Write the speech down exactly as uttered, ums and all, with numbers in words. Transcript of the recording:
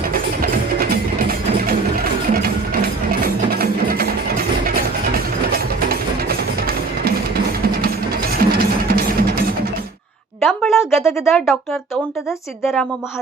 Dambal ಗದಗದ doctor Tontada Siddarama Maha.